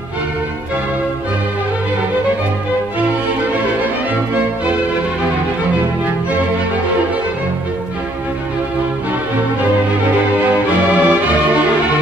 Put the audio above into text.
(no speech)